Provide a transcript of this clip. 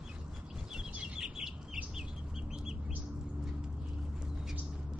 (no speech)